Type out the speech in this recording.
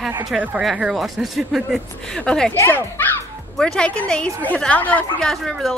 Half the trailer park out here watching us doing this. Okay, so we're taking these because I don't know if you guys remember the